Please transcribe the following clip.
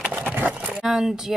And yeah.